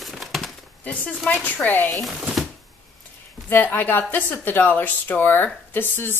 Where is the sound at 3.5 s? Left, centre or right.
Left.